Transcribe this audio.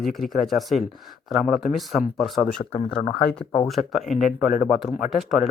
विक्री करायची असेल तर आम्हाला तुम्ही संपर्क साधू शकता मित्रांनो. हा इथे पाहू शकता Indian toilet bathroom, attach toilet.